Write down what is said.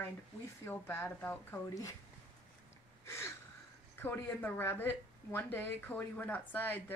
We feel bad about Cody. Cody and the rabbit. One day, Cody went outside.